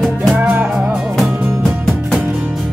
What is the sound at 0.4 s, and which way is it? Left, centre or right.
Music, right.